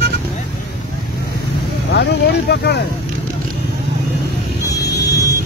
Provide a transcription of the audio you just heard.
भानु घोड़ी पकड़।